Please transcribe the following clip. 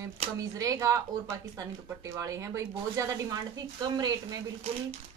कमीज रहेगा और पाकिस्तानी दुपट्टे वाले हैं भाई। बहुत ज्यादा डिमांड थी, कम रेट में बिल्कुल।